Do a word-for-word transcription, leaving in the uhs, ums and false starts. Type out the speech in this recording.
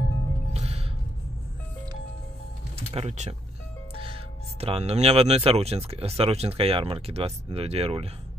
Короче, странно. У меня в одной сорочинской, сорочинской ярмарке два, две роли.